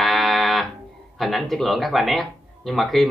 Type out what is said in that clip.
Hình ảnh chất lượng rất là nét, nhưng mà khi.